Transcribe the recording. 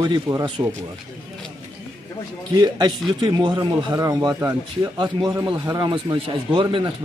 پورہ سوپور کہ اَسہِ یُتھُے محرم الحرام واتان چھِ، اَتھ محرم الحرامَس منٛز چھِ اَسہِ گورمٮ۪نٛٹ۔